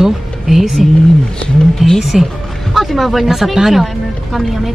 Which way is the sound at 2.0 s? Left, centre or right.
Centre.